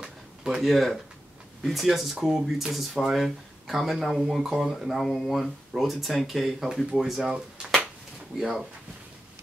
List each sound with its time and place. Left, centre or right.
0.0 s a sound: centre
0.6 s speech: centre
6.9 s speech: centre
8.4 s speech: centre